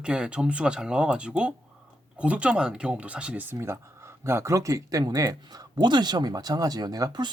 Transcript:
이렇게 점수가 잘 나와가지고 고득점한 경험도 사실 있습니다. 그러니까 그렇기 때문에 모든 시험이 마찬가지예요. 내가 풀 수